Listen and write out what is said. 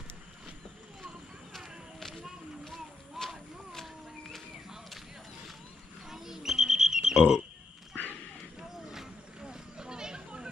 Oh.